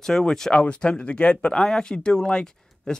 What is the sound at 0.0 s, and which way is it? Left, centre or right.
Speech, centre.